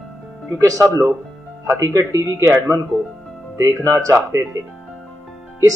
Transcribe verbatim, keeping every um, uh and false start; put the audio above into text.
क्योंकि सब लोग हकीकत टीवी के एडमिन को देखना चाहते थे। इस।